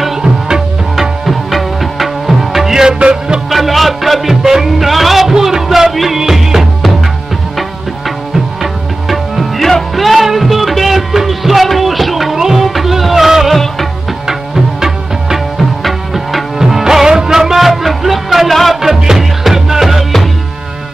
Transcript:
یا د زړه قلا ته مې بمونه غورځوي، یا سر د بیلتون سرو شروع کړه، او زما د زړه قلا ته مې.